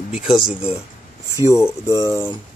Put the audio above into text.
Because of the fuel, the